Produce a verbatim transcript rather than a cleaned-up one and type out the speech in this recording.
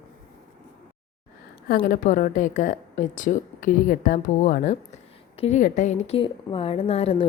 അങ്ങനെ പൊറോട്ടയൊക്കെ വെച്ചു കിഴി കെട്ടാൻ പോവുകയാണ്. കിഴി കെട്ടാൻ എനിക്ക് വാഴനാരൊന്നും.